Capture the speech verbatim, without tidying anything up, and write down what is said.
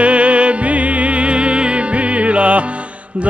Bi bila.